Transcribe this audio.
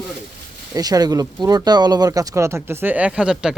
এই শাড়িগুলো পুরোটা অল ওভার কাজ করা থাকতেছে 1000 টাকা।